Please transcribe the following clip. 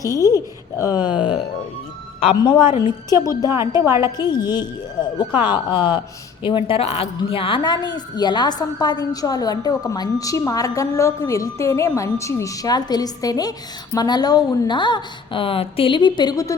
అమ్మవారు నిత్య బుద్ధ అంటే వాళ్ళకి ఒక ఏమంటారు, ఆ జ్ఞానాన్ని ఎలా సంపాదించాలో అంటే ఒక మంచి మార్గంలోకి వెళ్తేనే, మంచి విషయాలు తెలిస్తేనే మనలో ఉన్న తెలివి పెరుగుతుంది.